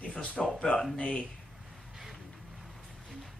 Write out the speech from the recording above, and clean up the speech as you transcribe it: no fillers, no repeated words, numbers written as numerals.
Det forstår børnene ikke.